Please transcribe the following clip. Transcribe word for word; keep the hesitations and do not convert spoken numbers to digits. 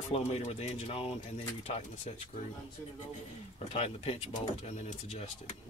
Flow meter with the engine on, and then you tighten the set screw or tighten the pinch bolt, and then it's adjusted.